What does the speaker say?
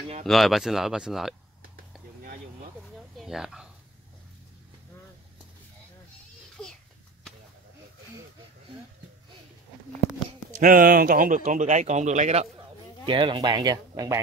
Rồi ba xin lỗi, ba xin lỗi. Dạ. Con không được, con không được ấy, con không được lấy cái đó. Kìa lặn bàn kìa, lặn bàn.